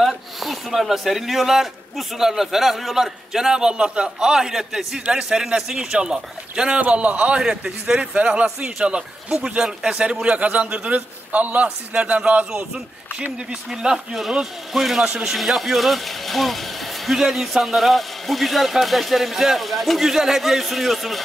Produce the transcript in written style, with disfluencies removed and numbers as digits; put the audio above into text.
Bu sularla serinliyorlar, bu sularla ferahlıyorlar. Cenab-ı Allah da ahirette sizleri serinlesin inşallah. Cenab-ı Allah ahirette sizleri ferahlasın inşallah. Bu güzel eseri buraya kazandırdınız. Allah sizlerden razı olsun. Şimdi Bismillah diyoruz. Kuyunun açılışını yapıyoruz. Bu güzel insanlara, bu güzel kardeşlerimize bu güzel hediyeyi sunuyorsunuz.